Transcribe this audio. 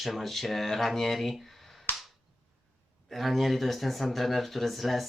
Trzymać Ranieri. Ranieri to jest ten sam trener, który z